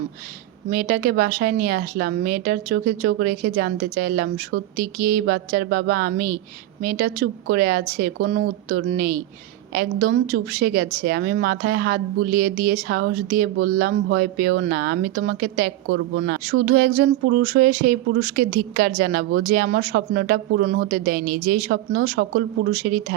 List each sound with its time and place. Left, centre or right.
0.7 s a woman's voice: right